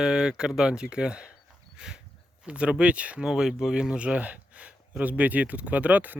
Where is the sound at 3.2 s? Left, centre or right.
Centre; by 6.1 s right.